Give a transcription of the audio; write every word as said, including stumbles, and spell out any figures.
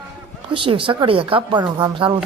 પછી સકડીએ કાપવાનું કામ ચાલુ.